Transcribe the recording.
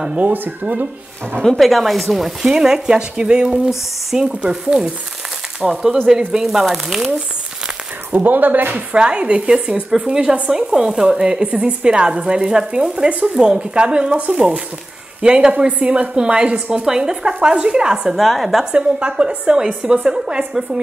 Na bolsa e tudo. Vamos pegar mais um aqui, né? Que acho que veio uns 5 perfumes. Ó, todos eles bem embaladinhos. O bom da Black Friday é que, assim, os perfumes já são em conta, esses inspirados, né? Eles já têm um preço bom, que cabe no nosso bolso. E ainda por cima, com mais desconto ainda, fica quase de graça, dá pra você montar a coleção aí. Se você não conhece perfume